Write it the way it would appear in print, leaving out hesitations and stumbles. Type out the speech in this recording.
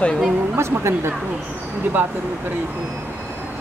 Sa'yo. Oo, mas maganda to. Hindi battery operated.